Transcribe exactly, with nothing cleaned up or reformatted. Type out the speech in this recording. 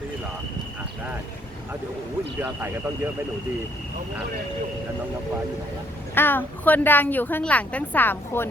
นี่เหรอ อ่ะได้เอาเดี๋ยวโอ้โหอีกเดือนถ่ายกันต้องเยอะไหมหนูดีอ่ะแล้วน้องน้ำฟ้าอยู่ไหนอ่ะ อ้าว คนดังอยู่ข้างหลังตั้งสามคน